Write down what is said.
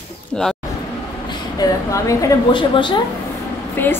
দেখো আমি এখানে বসে বসে ফেস।